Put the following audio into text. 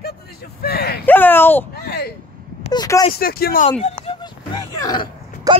Ik kan het niet zo ver. Jawel. Nee. Dat is een klein stukje, man. Ik kan niet zo springen. Kan